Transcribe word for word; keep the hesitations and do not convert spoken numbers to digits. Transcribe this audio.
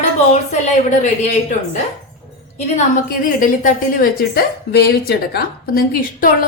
നമ്മുടെ ബോൾസ് എല്ലാം ഇവിടെ റെഡി ആയിട്ടുണ്ട്. ഇനി നമുക്കിത് ഇഡലിത്തട്ടിൽ വെച്ചിട്ട് വേവിച്ചെടുക്കാം. അപ്പൊ നിങ്ങൾക്ക് ഇഷ്ടമുള്ള